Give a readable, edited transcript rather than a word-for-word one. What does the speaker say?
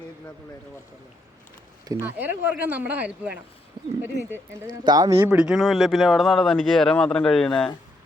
പിന്നെ ഏറെ കോർക്കാൻ നമ്മുടെ ഹെൽപ്പ് വേണം. ഒരു മിനിറ്റ്, എന്റെ താ മീൻ പിടിക്കണമില്ല, പിന്നെ എവിടെ നിന്നാണ് തനിക്ക് ഇര മാത്രം കഴിയണേ?